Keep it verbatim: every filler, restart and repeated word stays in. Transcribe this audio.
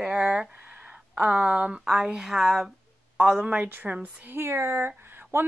There. Um, I have all of my trims here. Well,